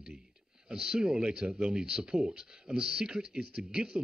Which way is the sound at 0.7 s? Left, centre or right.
Centre.